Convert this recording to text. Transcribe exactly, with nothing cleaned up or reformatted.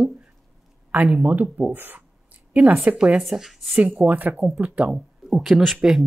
animando o povo. E, na sequência, se encontra com Plutão, o que nos permite